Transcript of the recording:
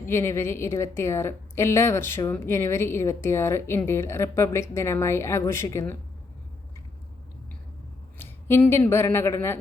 ജനുവരി 26. എല്ലാ വർഷവും ജനുവരി 26 ഇന്ത്യയിൽ റിപ്പബ്ലിക് ദിനമായി ആഘോഷിക്കുന്നു. ഇന്ത്യൻ ഭരണഘടന.